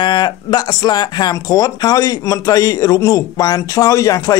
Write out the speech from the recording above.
ដាក់ស្លាកហាមឃាត់ ហើយមន្ត្រីរូបនោះបានឆ្លើយយ៉ាងខ្លី។